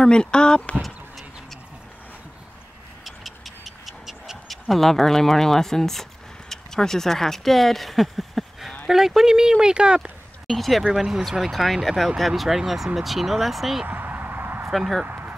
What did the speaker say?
Warming up. I love early morning lessons. Horses are half dead. They're like, what do you mean wake up? Thank you to everyone who was really kind about Gabby's riding lesson with Chino last night. From her.